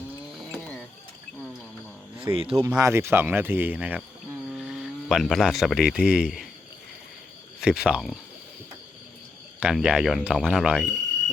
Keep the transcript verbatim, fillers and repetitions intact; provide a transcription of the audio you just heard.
สี่ทุ่มห้าสิบสองนาทีนะครับ วันพฤหัสบดีที่ สิบสอง กันยายน สองพันห้าร้อย